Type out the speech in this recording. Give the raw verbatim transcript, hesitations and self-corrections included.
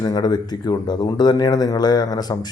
നിങ്ങളുടെ വ്യക്തിക്കുമുണ്ട്. അതുകൊണ്ട് തന്നെയാണ് നിങ്ങളെ അങ്ങനെ സംശയം.